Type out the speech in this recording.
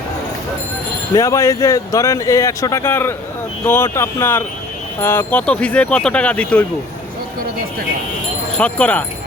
মিয়া ভাই, এই যে ধরেন এই 100 টাকার নোট আপনার কত ফিজে কত টাকা দিতে হইব? শতকরা 10 টাকা। শতকরা।